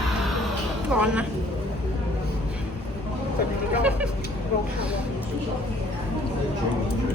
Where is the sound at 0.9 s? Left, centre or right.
Centre.